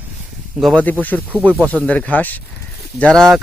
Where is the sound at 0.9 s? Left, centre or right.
Left.